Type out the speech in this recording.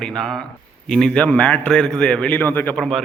அப்படின்னா இன்னைக்கு தான் மேட்ரே இருக்குது. வெளியில் வந்ததுக்கப்புறம் பாருங்க.